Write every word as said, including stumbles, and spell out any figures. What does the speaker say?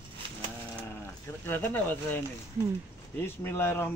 Nah, kelihatan nggak bahasa ini? Hmm. Bismillahirrahmanirrahim.